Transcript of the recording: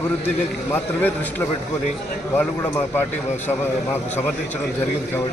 అభివృద్ధిని మాత్రమే దృష్టిలో పెట్టుకొని వాళ్ళు కూడా మా పార్టీ మాకు సమర్థించడం జరిగింది కాబట్టి.